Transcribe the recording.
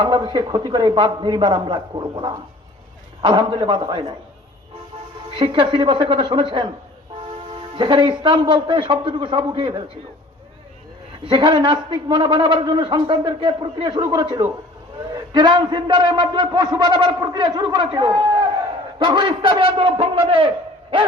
বাংলাদেশের ক্ষতি করে এই বাঁধ নির্মাণ আমরা করব না। আলহামদুলিল্লাহ বাঁধ হয় নাই। শিক্ষা সিলেবাসের কথা শুনেছেন, যেখানে ইসলাম বলতে শব্দটুকু সব উঠিয়ে ফেলছিল, যেখানে নাস্তিক মনা বানাবার জন্য সন্তানদেরকে প্রক্রিয়া শুরু করেছিল, ট্রান্সজেন্ডারের মাধ্যমে পশু বানাবার প্রক্রিয়া শুরু করেছিল, তখন ইসলামী আন্দোলন বাংলাদেশ।